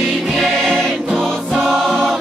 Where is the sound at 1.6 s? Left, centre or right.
Centre.